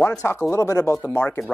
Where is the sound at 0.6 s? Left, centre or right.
Left.